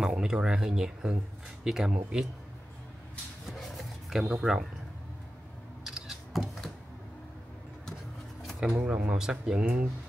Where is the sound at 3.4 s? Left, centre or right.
Centre.